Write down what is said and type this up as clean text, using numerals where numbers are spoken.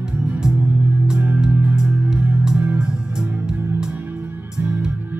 (no speech)